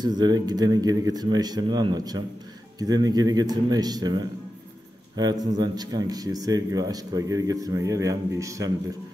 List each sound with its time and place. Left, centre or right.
0.0 s speech: centre